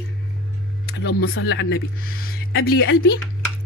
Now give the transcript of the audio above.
اللهم صل على النبي. قبل يا قلبي.